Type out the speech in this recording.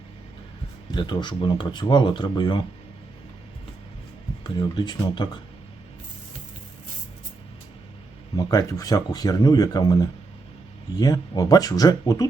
Для того, щоб воно працювало, треба його періодично отак макати у всяку херню, яка в мене є. О, бачиш, вже отут.